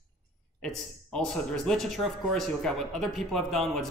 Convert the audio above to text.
It's also, there's literature, of course. You look at what other people have done, what's